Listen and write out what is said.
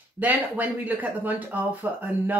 Then when we look at the month of